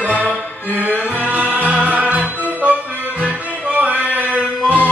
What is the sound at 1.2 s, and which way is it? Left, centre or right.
Music, right.